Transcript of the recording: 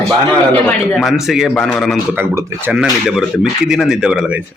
ಭಾನುವಾರ ಎಲ್ಲ ನಿದ್ದೆ ಮಾಡಿದ್ದಾರೆ. ಮನ್ಸಿಗೆ ಭಾನುವಾರ ಅನ್ನೋದು ಗೊತ್ತಾಗ್ಬಿಡುತ್ತೆ, ಚೆನ್ನಾಗಿ ನಿದ್ದೆ ಬರುತ್ತೆ. ಮಿಕ್ಕಿ ದಿನ ನಿದ್ದೆ ಬರಲ್ಲ ಗೈಸ್.